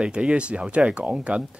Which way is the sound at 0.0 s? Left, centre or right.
Centre.